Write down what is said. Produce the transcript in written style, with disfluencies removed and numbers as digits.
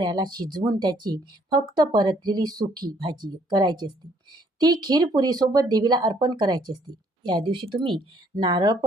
याला शिजवून त्याची फक्त परतलेली सुकी भाजी करायची असते. ती खीरपुरीसोबत देवीला अर्पण करायची असते. या दिवशी तुम्ही नारळ.